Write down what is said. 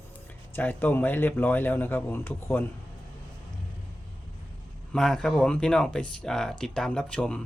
จายต้มไว้เรียบร้อยแล้วนะครับผมทุกคน มาครับผมพี่น้องไปติดตามรับชม